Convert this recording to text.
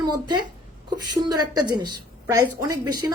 মধ্যে খুব সুন্দর একটা জিনিস, প্রাইস অনেক বেশি না।